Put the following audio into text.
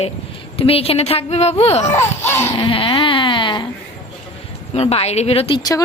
তুমি এখানে থাকবে বাবু? হ্যাঁ, তোমার বাইরে বেরোতে ইচ্ছা।